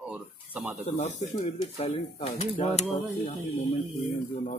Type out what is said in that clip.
और समाधान। नॉर्थ कश्मीर अभी तक साइलेंट था, क्या यहाँ पे मूवमेंट हुई है जो?